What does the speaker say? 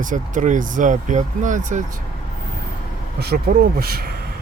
3 за 15. А що поробиш?